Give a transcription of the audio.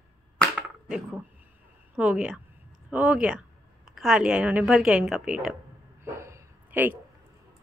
देखो हो गया, हो गया, खा लिया इन्होंने, भर गया इनका पेट अब। हे।